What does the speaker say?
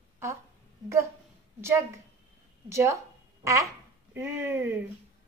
A, G, jug. J, A, R.